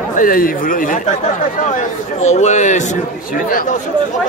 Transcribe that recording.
Ah, il est... Oh ouais, c'est vénère.